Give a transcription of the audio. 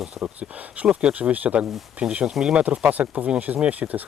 Konstrukcji. Szlufki oczywiście tak 50 mm, pasek powinien się zmieścić, to jest